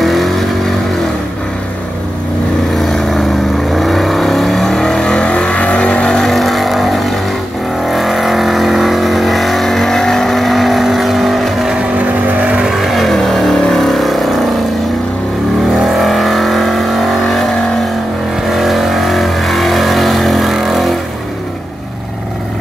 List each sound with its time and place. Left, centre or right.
0.0 s vehicle: centre
2.8 s vehicle: centre; by 6.2 s left
6.2 s vehicle: centre
12.0 s vehicle: right
12.6 s vehicle: centre
15.8 s vehicle: centre